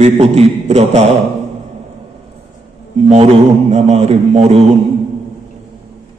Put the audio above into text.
পতিব্রতা, মরণ আমার মরণ।